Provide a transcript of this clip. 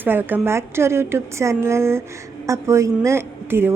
Welcome back to our YouTube channel. അപ്പോൾ ഇന്ന്